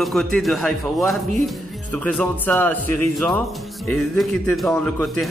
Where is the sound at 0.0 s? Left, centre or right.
Centre.